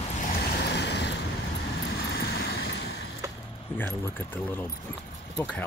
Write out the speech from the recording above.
We got to look at the little bookhouse.